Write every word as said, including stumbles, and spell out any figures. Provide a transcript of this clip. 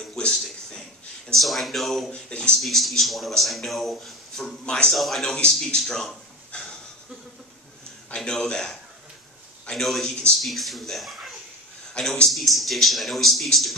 Linguistic thing. And so I know that he speaks to each one of us. I know for myself, I know he speaks drunk. I know that. I know that he can speak through that. I know he speaks addiction. I know he speaks depression.